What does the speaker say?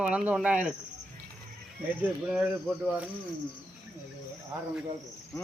வளர்ந்து கொண்டா இருக்கு. நேற்று இப்படி போட்டு வரணும் 6 முக்கால்.